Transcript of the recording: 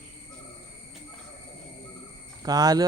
കാല്.